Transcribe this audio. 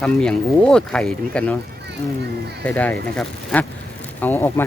ทำเมี่ยงโอ้ไข่เหมือนกันเนาะ ใช้ได้นะครับอ่ะเอาออกมา